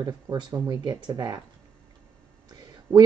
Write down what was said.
Of course, when we get to that. We